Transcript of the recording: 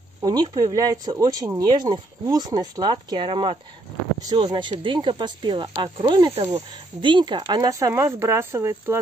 У них появляется очень нежный, вкусный, сладкий аромат. Все, значит, дынька поспела. А кроме того, дынька, она сама сбрасывает плоды.